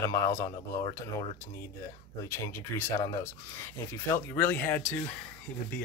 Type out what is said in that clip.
Of miles on the blower in order to need to really change the grease out on those. And if you felt you really had to, it would be